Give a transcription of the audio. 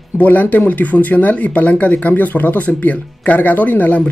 Volante multifuncional y palanca de cambios forrados en piel. Cargador inalámbrico.